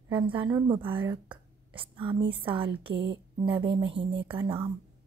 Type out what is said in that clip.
रमज़ानुल मुबारक इस्लामी साल के 9वें महीने का नाम।